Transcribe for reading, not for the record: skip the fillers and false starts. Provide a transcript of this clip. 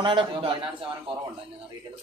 16% കുറവുണ്ട് അതിന് റീറ്റെയിൽ.